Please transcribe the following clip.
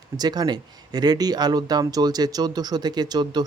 যেখানে রেডি আলুর দাম চলছে 1400 থেকে 1400।